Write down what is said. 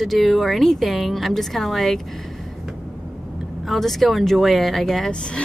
To do or anything. I'm just kind of like, I'll just go enjoy it, I guess.